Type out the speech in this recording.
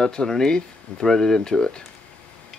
Nuts underneath and thread it into it.